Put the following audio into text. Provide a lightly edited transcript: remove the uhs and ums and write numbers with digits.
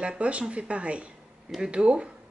La poche, on fait pareil. Le dos.